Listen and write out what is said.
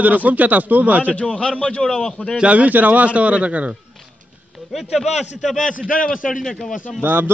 در کوم چا تاسو ما چې جوهر ما جوړه خدای. چا وی چې راواسته ورته کنه. ته باسي، ته باسي، دا وسړی نه کوه سم. دا.